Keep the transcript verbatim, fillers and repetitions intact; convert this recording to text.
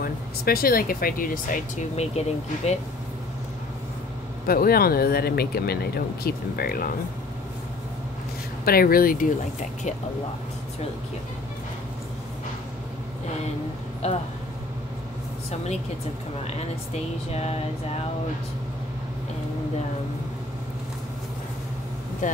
Especially like if I do decide to make it and keep it. But we all know that I make them and I don't keep them very long. But I really do like that kit a lot. It's really cute. And, uh, so many kits have come out. Anastasia is out. And, um, the